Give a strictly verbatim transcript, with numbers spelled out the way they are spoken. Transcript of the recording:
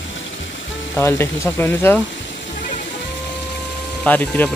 तपाईँले देख्न सक्नुहुनेछ। पारितिर।